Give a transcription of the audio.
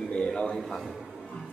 เมย์เล่าให้ฟัง